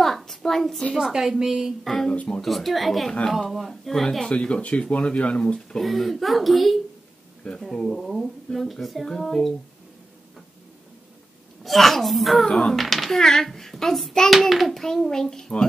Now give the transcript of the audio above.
Spot, one spot. You just gave me. Yeah, that was my go. Just do it again. Oh, right. Go on then. So you've got to choose one of your animals to put on the. Monkey. Careful. Careful, careful, careful. Yes! Well done. I stand in the penguin. Right.